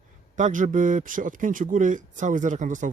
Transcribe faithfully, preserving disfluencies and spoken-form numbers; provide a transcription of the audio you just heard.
Tak, żeby przy odpięciu góry cały zderzak nam został.